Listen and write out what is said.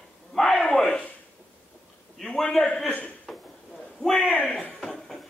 Mighty works. You wouldn't listen. When